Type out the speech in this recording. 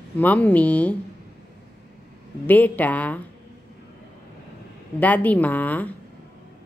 Mummy, બેટા, દાદીમા.